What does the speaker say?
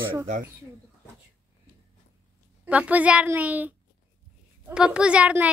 Популярная.